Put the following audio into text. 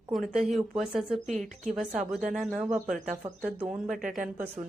कोणतंही उपवासाचं पीठ किंवा साबुदाणा न वापरता फक्त 2 बटाट्यांपासून.